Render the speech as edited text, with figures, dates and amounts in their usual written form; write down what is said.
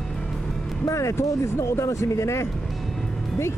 まあね、当日のお楽しみでね、でき